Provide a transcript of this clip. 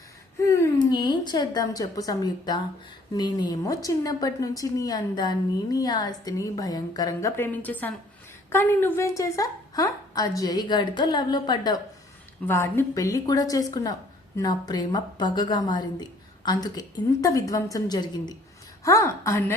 ఏం చేద్దాం చెప్పు సంయుక్త, నేనేమో చిన్నప్పటి నుంచి నీ అందాన్ని నీ ఆస్తిని భయంకరంగా ప్రేమించేశాను. కానీ నువ్వేం చేశా? ఆ జై గాడితో లవ్లో పడ్డావు, వాడిని పెళ్లి కూడా చేసుకున్నావు. నా ప్రేమ పగగా మారింది, అందుకే ఇంత విధ్వంసం జరిగింది. అన్న.